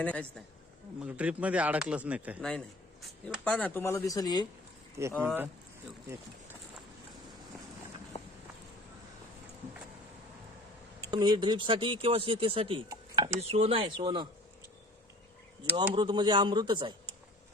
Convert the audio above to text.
नाही, काहीच नाही. मग ड्रीप मध्ये अडकलंच नाही काय? नाही, हे पहा ना, तुम्हाला दिसेल हे. एक मिनिट, एक मिनिट. हे ड्रीपसाठी किंवा शेतीसाठी हे सोनं आहे, सोनं. जीवामृत म्हणजे अमृतच आहे.